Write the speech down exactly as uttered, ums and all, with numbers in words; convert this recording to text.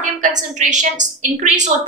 Concentration increase होता।